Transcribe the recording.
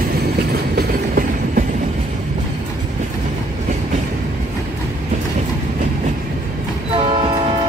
(no speech)